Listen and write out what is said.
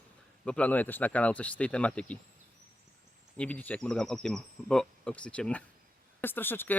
Bo planuję też na kanał coś z tej tematyki. Nie widzicie, jak mrugam okiem, bo oksy ciemne. Jest troszeczkę.